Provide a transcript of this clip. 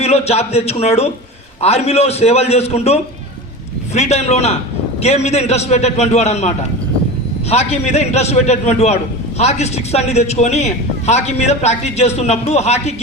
ఆర్మీలో జాబ్ తెచ్చుకున్నాడు. ఆర్మీలో సేవలు చేసుకుంటూ ఫ్రీ టైంలోన గేమ్ మీద ఇంట్రెస్ట్ పెట్టేటువంటి వాడు అనమాట. హాకీ మీద ఇంట్రెస్ట్ పెట్టేటువంటి వాడు. హాకీ స్టిక్స్ అన్ని తెచ్చుకొని హాకీ మీద ప్రాక్టీస్ చేస్తున్నప్పుడు హాకీ.